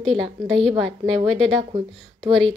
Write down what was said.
तिला दहीभात नैवेद्य दाखवून त्वरित.